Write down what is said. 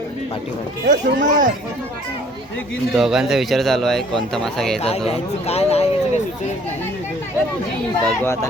दोघांचा विचार चालू आहे कोणता मासा घ्यायचा तो. बघू आता.